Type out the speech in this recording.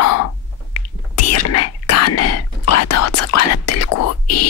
Dirne, gane gledaoca, gledateljku i